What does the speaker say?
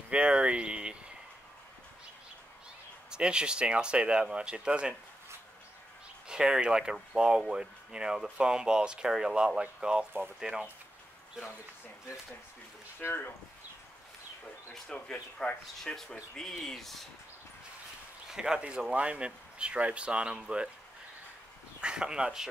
It's interesting, I'll say that much. It doesn't carry like a ball would. You know, the foam balls carry a lot like a golf ball, but they don't get the same distance due to the material. But they're still good to practice chips with. These, they got these alignment stripes on them, but I'm not sure.